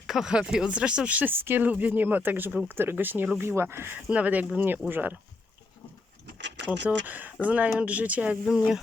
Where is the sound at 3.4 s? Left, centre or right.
Right.